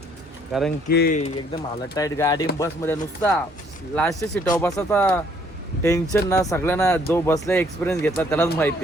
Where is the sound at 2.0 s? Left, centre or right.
Centre.